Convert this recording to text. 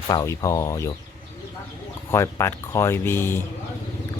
เฝ้าอีพ่ออยู่ คอยปัดคอยวี